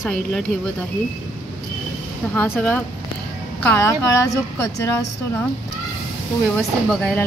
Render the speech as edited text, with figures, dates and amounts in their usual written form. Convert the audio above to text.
साईडला ठेवत आहे. तर हा सगळा काळा काळा जो कचरा असतो ना, तो व्यवस्थित बघायला.